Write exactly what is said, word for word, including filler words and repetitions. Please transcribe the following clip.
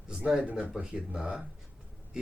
Знайдена похідна.